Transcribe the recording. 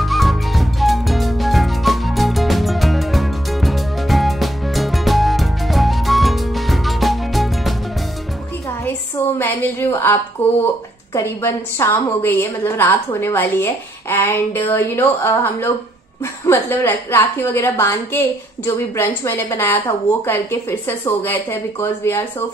Okay guys, सो मैं मिल रही हूँ आपको करीबन शाम हो गई है, मतलब रात होने वाली है। And you know हम लोग मतलब राखी वगैरह बांध के जो भी ब्रंच मैंने बनाया था वो करके फिर से सो गए थे because we are so.